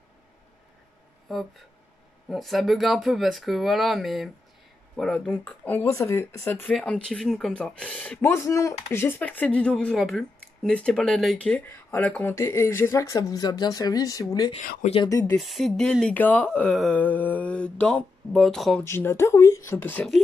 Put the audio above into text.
Hop. Bon, ça bug un peu parce que voilà, mais voilà. Donc, en gros, ça te fait un petit film comme ça. Bon, sinon, j'espère que cette vidéo vous aura plu. N'hésitez pas à la liker, à la commenter. Et j'espère que ça vous a bien servi. Si vous voulez regarder des CD, les gars, dans votre ordinateur, oui, ça peut servir.